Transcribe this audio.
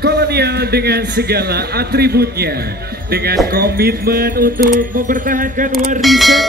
Kolonial dengan segala atributnya, dengan komitmen untuk mempertahankan warisan.